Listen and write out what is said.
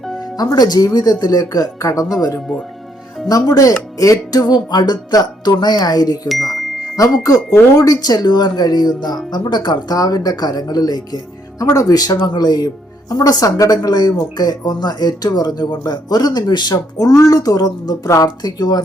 നമ്മുടെ ജീവിതത്തിലേക്ക് കടന്നു വരുമ്പോൾ നമ്മുടെ ഏറ്റവും അടുത്ത തുണയായിരിക്കുന്ന, നമുക്ക് ഓടിച്ചെല്ലുവാൻ കഴിയുന്ന നമ്മുടെ കർത്താവിന്റെ കരങ്ങളിലേക്ക് നമ്മുടെ വിഷമങ്ങളെയും നമ്മുടെ സങ്കടങ്ങളെയും ഒക്കെ ഒന്ന് ഏറ്റുപറഞ്ഞുകൊണ്ട് ഒരു നിമിഷം ഉള്ളു തുറന്ന് പ്രാർത്ഥിക്കുവാൻ.